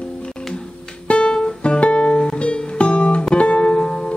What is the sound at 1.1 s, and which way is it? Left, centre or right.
Music, left.